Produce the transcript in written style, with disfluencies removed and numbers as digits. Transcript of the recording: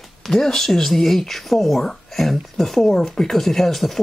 This is the H4, and the 4 because it has the